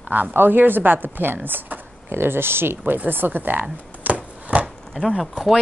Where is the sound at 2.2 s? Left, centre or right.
Right.